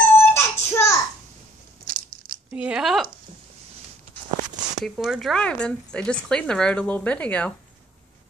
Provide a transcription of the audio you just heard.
The truck. Yep. People are driving. They just cleaned the road a little bit ago.